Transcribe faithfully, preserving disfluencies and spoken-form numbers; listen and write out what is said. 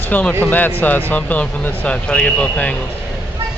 Filming from that side, so I'm filming from this side. Try to get both angles.